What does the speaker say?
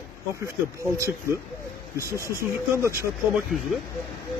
Hafif de balçıklı bir su, susuzluktan da çatlamak üzere.